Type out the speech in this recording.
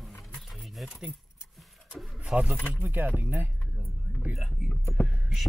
Sen ne ettin? Fazla tuz mu geldin ne? Vallahi billahi. Bir şey.